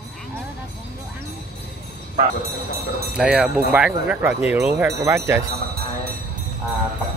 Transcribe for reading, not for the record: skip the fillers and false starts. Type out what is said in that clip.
Đây buôn bán cũng rất là nhiều luôn ha cô bác chị.